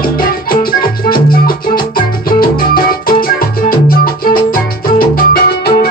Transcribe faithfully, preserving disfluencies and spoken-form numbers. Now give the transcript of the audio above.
(no speech)